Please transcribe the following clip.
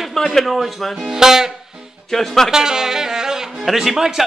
Just make a noise, man. Just make a noise. And as he makes that